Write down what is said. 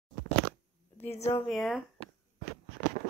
Widzowie.